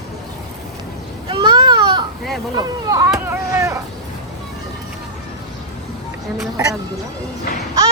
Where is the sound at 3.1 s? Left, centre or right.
Centre.